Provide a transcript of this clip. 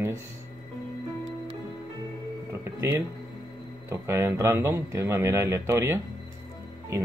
Repetir, tocar en random, que es manera aleatoria, y